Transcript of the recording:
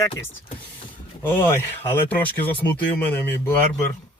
Якість. Ой, але трошки засмутив мене мій барбер.